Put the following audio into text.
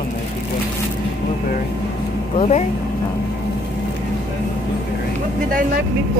Blueberry. Blueberry? Oh. What did I like before?